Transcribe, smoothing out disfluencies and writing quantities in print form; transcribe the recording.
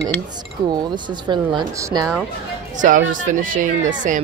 In school. This is for lunch now. So I was just finishing the salmon.